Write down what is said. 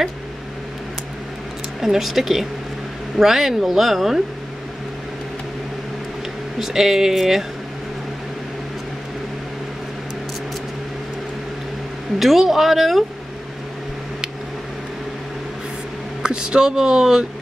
And they're sticky. Ryan Malone. There's a dual auto. Cristobal